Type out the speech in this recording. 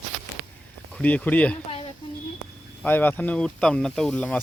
খুঁড়িয়ে খুঁড়িয়ে পায়ে ব্যথা নিয়ে। পায়ে ব্যথা নিয়ে উঠতাম না তো উঠলাম।